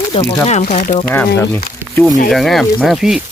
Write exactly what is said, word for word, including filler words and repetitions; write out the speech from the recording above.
ดอกงามค่ะ ดอก งามครับนี่ จู้มีก็งามมาพี่